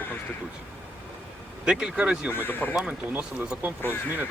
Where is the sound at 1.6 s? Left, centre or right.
Centre.